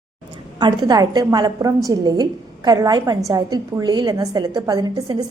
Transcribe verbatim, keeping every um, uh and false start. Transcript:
അടുത്തതായിട്ട് മലപ്പുറം ജില്ലയിൽ കരുളായി പഞ്ചായത്തിൽ പുള്ളിയിൽ എന്ന സ്ഥലത്ത് പതിനെട്ട് സെൻറ്റ്.